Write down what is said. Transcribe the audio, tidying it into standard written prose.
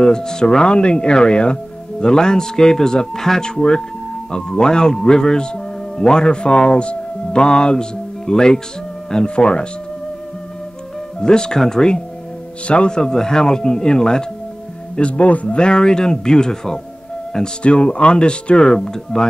The surrounding area, the landscape is a patchwork of wild rivers, waterfalls, bogs, lakes, and forest. This country, south of the Hamilton Inlet, is both varied and beautiful, and still undisturbed by